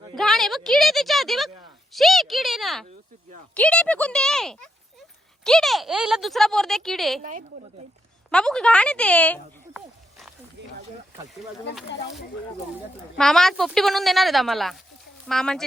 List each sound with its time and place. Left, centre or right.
0.2 s speech: centre
7.2 s a woman's voice: right
8.3 s speech: centre
13.1 s speech: centre